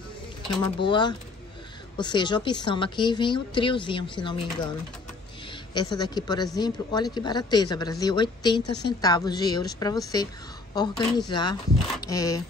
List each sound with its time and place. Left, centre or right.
0.5 s a woman's voice: centre
5.8 s a woman's voice: centre